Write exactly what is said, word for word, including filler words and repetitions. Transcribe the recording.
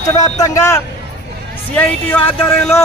రాష్ట్ర వ్యాప్తంగా సిఐటియు ఆధ్వర్యంలో.